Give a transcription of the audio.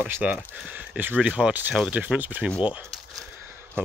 That it's really hard to tell the difference between what